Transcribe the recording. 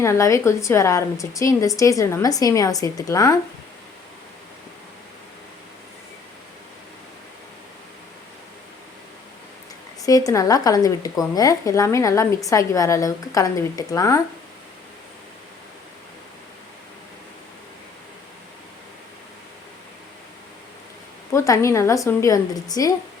நல்லாவே கொதித்து வர ஆரம்பிச்சிருச்சு. இந்த ஸ்டேஜில் நம்ம சேமியாவை சேர்த்துக்கலாம். சேர்த்து நல்லா கலந்து விட்டுக்கோங்க. எல்லாமே நல்லா மிக்ஸ் ஆகி வர அளவுக்கு கலந்து விட்டுக்கலாம். இப்போது தண்ணி நல்லா சுண்டி வந்துருச்சு.